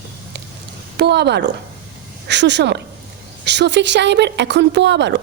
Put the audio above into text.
11:15 সুসময়। শফিক সাহেবের এখন 11:15।